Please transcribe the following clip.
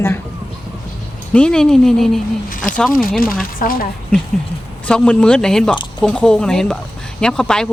นะ นี่นี่นี่นี่นี่นี่อ่ะซ่องนี่เห็นบ่คะ ซ่องใด ซ่องมืดๆนะเห็นบ่โค้งๆนะเห็นบ่ยับเข้าไป